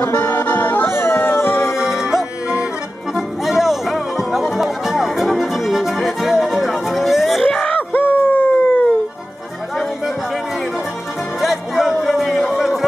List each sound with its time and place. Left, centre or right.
0.0 s music: left
1.8 s music: centre
7.5 s a sound: centre
7.9 s howl: left
11.4 s music: centre